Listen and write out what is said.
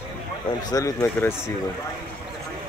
Абсолютно красиво.